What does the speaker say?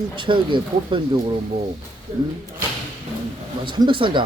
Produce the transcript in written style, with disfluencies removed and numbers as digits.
책에 보편적으로 뭐 300상자.